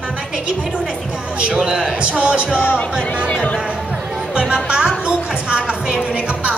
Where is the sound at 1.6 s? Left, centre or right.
Centre.